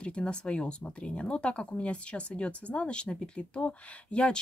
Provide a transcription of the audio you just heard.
на свое усмотрение. Но так как у меня сейчас идет с изнаночной петли, то я